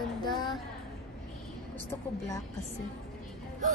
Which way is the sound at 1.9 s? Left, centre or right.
Centre.